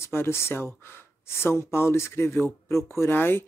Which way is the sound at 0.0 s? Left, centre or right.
Left.